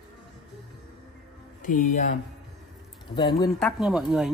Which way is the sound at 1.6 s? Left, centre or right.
Left.